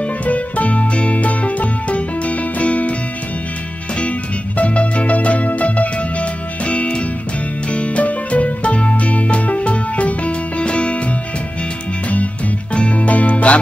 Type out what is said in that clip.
(no speech)